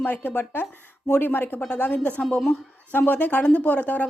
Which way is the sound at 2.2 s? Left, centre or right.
Centre.